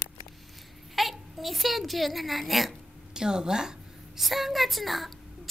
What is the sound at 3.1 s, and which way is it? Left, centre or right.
Speech, centre.